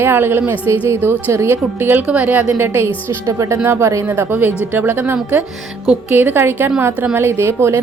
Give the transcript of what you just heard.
ആളുകൾ മെസ്സേജ് ചെയ്തു, ചെറിയ കുട്ടികൾക്ക് വരെ അതിന്റെ ടേസ്റ്റ് ഇഷ്ടപ്പെട്ടെന്നാണ് പറയുന്നത്. അപ്പോൾ വെജിറ്റബിളൊക്കെ നമുക്ക് കുക്ക് ചെയ്ത് കഴിക്കാൻ മാത്രമല്ല, ഇതേപോലെ